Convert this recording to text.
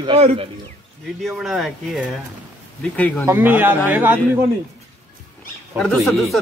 और वीडियो बनाया की है, दिखे ही कोनी। पम्मी यार, एक आदमी कोनी। अरे दूसरा, दूसरा।